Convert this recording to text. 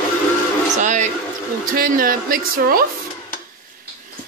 So we'll turn the mixer off.